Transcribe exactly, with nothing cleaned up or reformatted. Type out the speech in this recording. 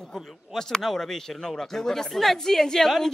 Wase nawe urabeshyera, nawe urakara. Njye sinagiye, ngiye. Kandi.